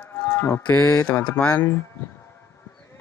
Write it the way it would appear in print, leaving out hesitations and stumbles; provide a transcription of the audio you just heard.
Oke teman-teman.